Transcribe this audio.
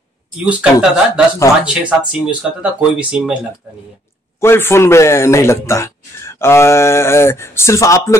Use करता था, 10 5 6 7 SIM use करता था, कोई भी सिम में लगता नहीं है। कोई फोन में नहीं लगता। सिर्फ आप लोग।